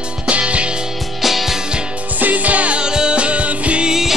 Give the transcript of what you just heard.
She's out of here.